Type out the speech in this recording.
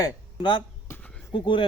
আমরা কুকুরের।